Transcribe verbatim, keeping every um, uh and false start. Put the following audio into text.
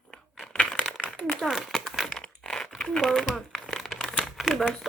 진짜 이거 이거 되게 맛있어.